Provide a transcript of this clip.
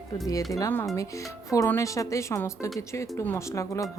একটু দিয়ে দিলাম। আমি ফোড়নের সাথে সমস্ত কিছু একটু মশলাগুলো।